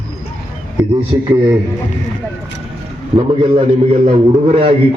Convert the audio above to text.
ಈ ದೇಶಕ್ಕೆ ನಮಗೆಲ್ಲ ನಿಮಗೆಲ್ಲ ಉಡುಗೊರೆಯಾಗಿ.